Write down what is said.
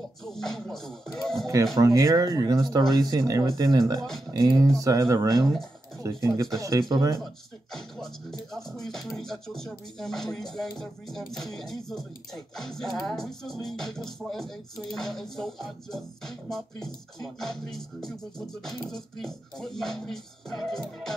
Okay, from here you're gonna start erasing everything in the inside the rim so you can get the shape of it. Recently, niggas frontin' ain't saying nothing, so I just speak my peace, keep my peace. Cubans with the Jesus piece, with my peace.